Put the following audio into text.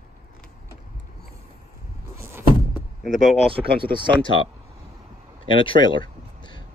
And the boat also comes with a suntop and a trailer.